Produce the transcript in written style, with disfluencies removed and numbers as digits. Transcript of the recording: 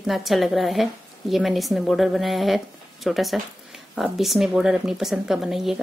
कितना अच्छा लग रहा है। ये मैंने इसमें बॉर्डर बनाया है छोटा सा, आप भी इसमें बॉर्डर अपनी पसंद का बनाइएगा।